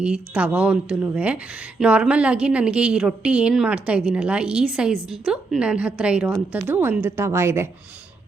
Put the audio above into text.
ಈ ತವಾ ಅಂತೂ. ನಾರ್ಮಲ್ಲಾಗಿ ನನಗೆ ಈ ರೊಟ್ಟಿ ಏನು ಮಾಡ್ತಾ ಇದ್ದೀನಲ್ಲ, ಈ ಸೈಜ್ದು ನನ್ನ ಹತ್ರ ಇರೋ ಅಂಥದ್ದು ಒಂದು ತವಾ ಇದೆ.